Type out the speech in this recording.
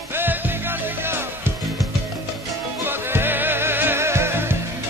Με την καρδιά μου.